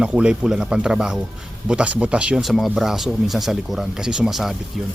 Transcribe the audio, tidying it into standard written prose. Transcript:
Na kulay pula na pantrabaho, butas-butas yun sa mga braso, minsan sa likuran kasi sumasabit yun.